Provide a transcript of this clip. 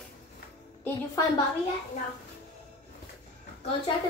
Did you find Bobby yet? No. Go check.